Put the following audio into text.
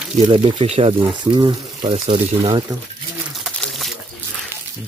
E ele é bem fechadinho assim, parece original, então.